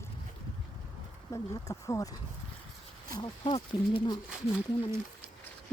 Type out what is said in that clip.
เบิ่งหักข้าวโพด เอาพอกินอยู่เนาะ ไหนที่มัน